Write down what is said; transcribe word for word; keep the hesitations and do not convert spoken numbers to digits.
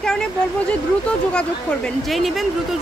কারণে বলবো যে দ্রুত যোগাযোগ করবেন, যেই নেবেন দ্রুত।